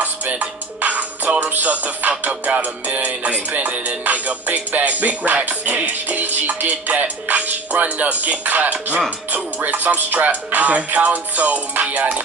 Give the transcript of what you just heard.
Spend it. Told him shut the fuck up, got a million that's spending it, nigga. Big bag, big racks. DDG did that. Run up, get clapped. Too rich, I'm strapped. My accountant told me I need.